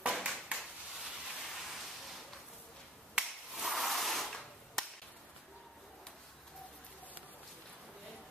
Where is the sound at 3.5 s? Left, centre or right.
Centre.